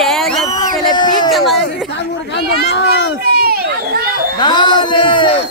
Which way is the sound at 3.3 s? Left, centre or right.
Right.